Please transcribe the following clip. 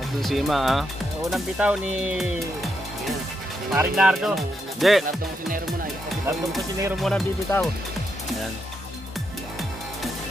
Doon sima ah. Unang bitaw ni Paring Nardo. Hindi. Nardo Kusinero muna. Nardo Kusinero muna bibitaw. Ayan.